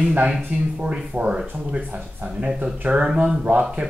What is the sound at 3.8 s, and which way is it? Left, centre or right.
Speech, right.